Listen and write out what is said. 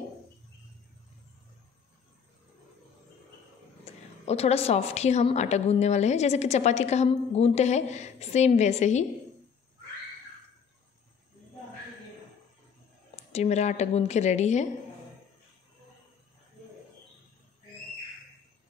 और थोड़ा सॉफ्ट ही हम आटा गूंदने वाले हैं, जैसे कि चपाती का हम गूंदते हैं सेम वैसे ही। तो मेरा आटा गूंद के रेडी है।